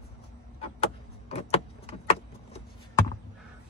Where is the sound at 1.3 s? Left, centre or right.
Left.